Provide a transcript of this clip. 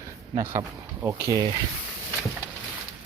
นะครับ โอเค